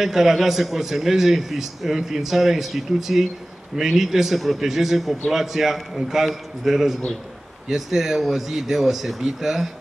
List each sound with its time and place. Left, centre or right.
0.0 s a man's voice: centre